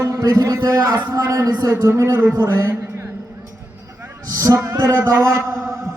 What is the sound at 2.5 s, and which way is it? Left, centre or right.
Speech, right.